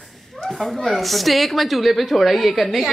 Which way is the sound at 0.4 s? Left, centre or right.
Left.